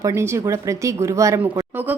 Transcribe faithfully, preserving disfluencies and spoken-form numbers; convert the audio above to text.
అప్పటి నుంచి కూడా ప్రతి గురువారం కూడా ఒక.